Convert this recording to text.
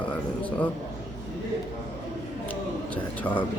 하면서 자, 저항.